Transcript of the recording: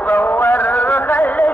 بور. خلي.